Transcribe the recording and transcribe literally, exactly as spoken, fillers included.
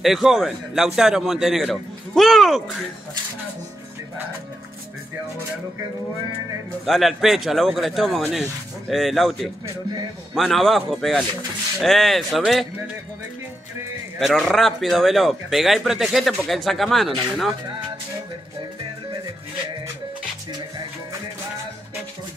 El joven Lautaro Montenegro. ¡Hook! Dale al pecho, a la boca del estómago, eh, eh, Lauti. Mano abajo, pegale. Eso, ¿ves? Pero rápido, veloz. Pegá y protegete porque él saca mano también, ¿no?